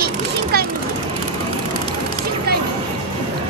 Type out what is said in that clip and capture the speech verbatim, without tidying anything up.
深海水。深海水。